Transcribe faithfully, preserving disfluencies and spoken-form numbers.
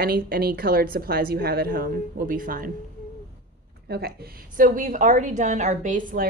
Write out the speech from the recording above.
Any, any colored supplies you have at home will be fine. Okay, so we've already done our base layer.